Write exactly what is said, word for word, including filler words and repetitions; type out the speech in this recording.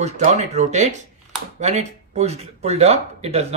Pushed down, it rotates. When it's pushed pulled up, it does not.